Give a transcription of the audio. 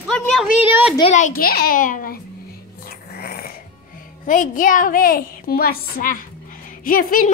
Première vidéo de la guerre. Regardez-moi ça. Je filme.